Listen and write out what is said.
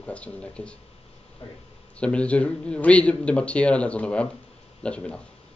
Question in that case. Okay. So I mean, to read the material that's on the web, that should be enough.